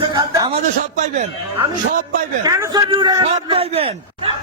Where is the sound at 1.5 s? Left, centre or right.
Centre.